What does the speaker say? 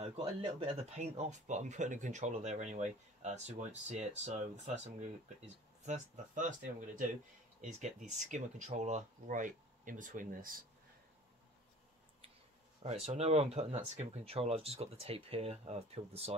I've got a little bit of the paint off, but I'm putting a controller there anyway, so you won't see it. So the first thing I'm going to do is get the skimmer controller right in between this. Alright, so I know where I'm putting that skimmer controller. I've just got the tape here. I've peeled the side.